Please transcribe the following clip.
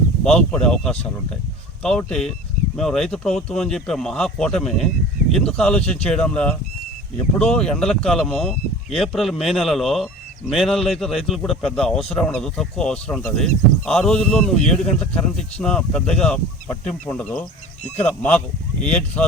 బాగుపడే అవకాశాలు ఉంటాయి. కాబట్టి మేము రైతు ప్రభుత్వం అని చెప్పే మహాకూటమి ఎందుకు ఆలోచన చేయడంలా? ఎప్పుడో ఎండల కాలము ఏప్రిల్ మే నెలలో అయితే రైతులకు కూడా పెద్ద అవసరం ఉండదు, తక్కువ అవసరం ఉంటుంది. ఆ రోజుల్లో నువ్వు 7 గంటల కరెంట్ ఇచ్చినా పెద్దగా పట్టింపు ఉండదు. ఇక్కడ మాకు ఏ